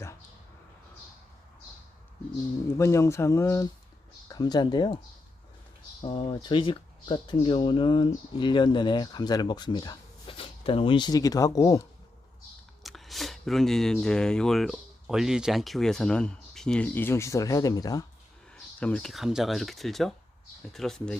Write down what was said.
이번 영상은 감자인데요. 저희 집 같은 경우는 1년 내내 감자를 먹습니다. 일단 온실이기도 하고, 이런 이제 이걸 얼리지 않기 위해서는 비닐 이중 시설을 해야 됩니다. 그러면 이렇게 감자가 이렇게 들죠? 네, 들었습니다.